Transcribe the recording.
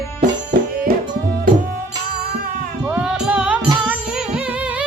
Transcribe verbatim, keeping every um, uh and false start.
হলো মনি।